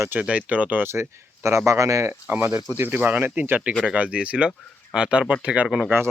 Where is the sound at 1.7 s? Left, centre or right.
Right.